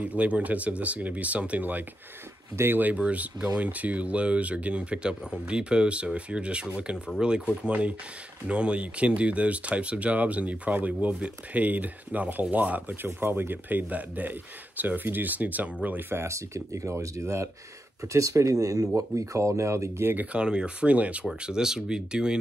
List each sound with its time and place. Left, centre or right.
0.0 s speech: right
2.5 s speech: right
3.0 s speech: right
13.0 s speech: right
16.1 s speech: right
20.3 s speech: centre
21.4 s speech: centre